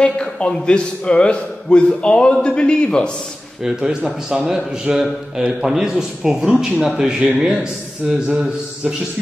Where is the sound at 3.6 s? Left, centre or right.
Centre.